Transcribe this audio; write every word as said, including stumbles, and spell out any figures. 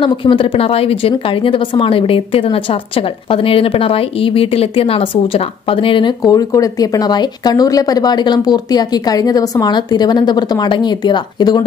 മുഖ്യമന്ത്രി പിണറായി വിജയൻ കഴിഞ്ഞ ദിവസമാണ് ഇവിടെ എത്തിയതെന്ന ചർച്ചകൾ. പതിനേഴിന് പിണറായി ഈ വീട്ടിലെത്തിയെന്നാണ് സൂചന. പതിനേഴിന് കോഴിക്കോട് എത്തിയ പിണറായി കണ്ണൂരിലെ പരിപാടികളും പൂർത്തിയാക്കി കഴിഞ്ഞ ദിവസമാണ് തിരുവനന്തപുരത്ത് മടങ്ങിയെത്തിയത്. ഇതുകൊണ്ട്